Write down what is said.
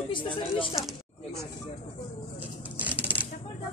Pista sa lista.